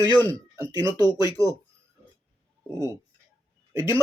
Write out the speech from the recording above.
Yun ang tinutukoy ko. Oo. Eh di.